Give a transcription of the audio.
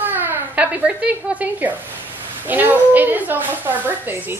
Happy birthday? Oh, thank you. You know, it is almost our birthday, Z.